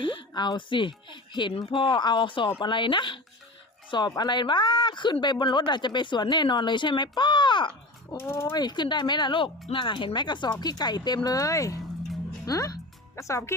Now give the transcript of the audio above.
เอาสิ เห็นพ่อเอาสอบอะไรนะ สอบอะไรวะขึ้นไปบนรถอะจะไปสวนแน่นอนเลยใช่ไหมป้อโอ้ยขึ้นได้ไหมล่ะลูกนั่นน่ะเห็นไหมกระสอบขี้ไก่เต็มเลย ฮะกระสอบขี้